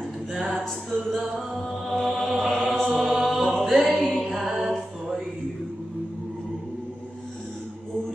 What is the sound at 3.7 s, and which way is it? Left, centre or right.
Music, centre.